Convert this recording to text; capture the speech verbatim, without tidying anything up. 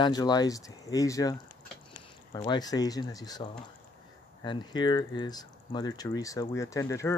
Evangelized Asia. My wife's Asian, as you saw. And here is Mother Teresa. We attended her.